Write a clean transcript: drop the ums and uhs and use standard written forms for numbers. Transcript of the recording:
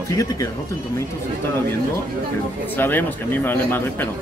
Fíjate que Rotten Tomatoes estaba viendo, que sabemos que a mí me vale madre, pero